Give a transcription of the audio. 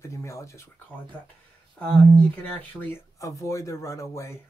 Epidemiologists would call it that. You can actually avoid the runaway.